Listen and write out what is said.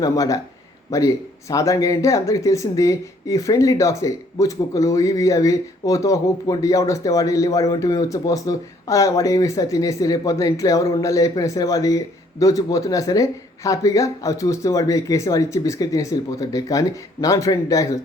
అన్నమాట. మరి సాధారణంగా ఏంటంటే అందరికీ తెలిసింది ఈ ఫ్రెండ్లీ డాగ్సే, బూచి కుక్కలు ఇవి అవి ఓ తోక ఊపుకుంటూ ఎవడొస్తే వాడు వెళ్ళి వాడి ఒంటి మీద వచ్చి పోస్తూ వాడు ఏమి ఇస్తా తినేసి రేపు పొద్దున ఇంట్లో ఎవరు ఉన్నా లేకపోయినా సరే వాడి దోచిపోతున్నా సరే హ్యాపీగా అవి చూస్తూ వాడి మీద కేసి వాడు ఇచ్చి బిస్కెట్ తినేసి వెళ్ళిపోతుంటాయి. కానీ non friendly dogs.